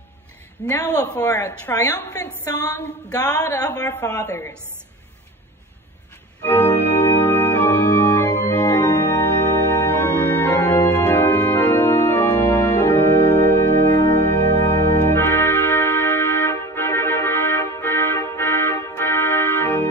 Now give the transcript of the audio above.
Now for a triumphant song, God of Our Fathers.